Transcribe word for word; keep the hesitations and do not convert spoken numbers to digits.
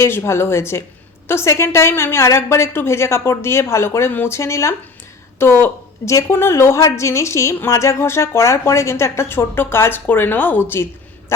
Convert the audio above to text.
বেশ ভালো হয়েছে। তো সেকেন্ড টাইম আমি আর একবার একটু ভেজা কাপড় দিয়ে ভালো করে মুছে নিলাম। তো যে কোনো লোহার জিনিসই মাজা ঘষা করার পরে কিন্তু একটা ছোট্ট কাজ করে নেওয়া উচিত।